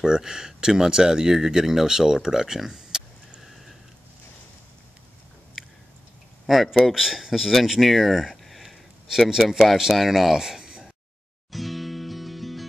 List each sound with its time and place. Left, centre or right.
0.0 s speech: centre
6.4 s speech: centre
10.3 s a sound: centre
11.5 s music: centre